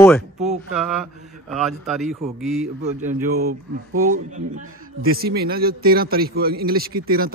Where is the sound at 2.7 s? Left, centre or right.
Centre.